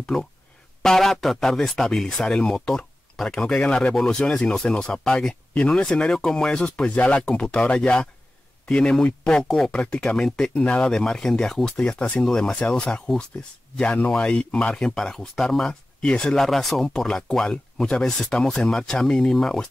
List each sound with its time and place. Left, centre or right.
0.0 s speech: centre